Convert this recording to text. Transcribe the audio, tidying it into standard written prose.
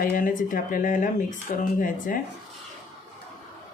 साह्यानेच इथे आपल्याला याला मिक्स करून घ्यायचं आहे.